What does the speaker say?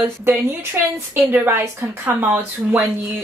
The nutrients in the rice can come out when you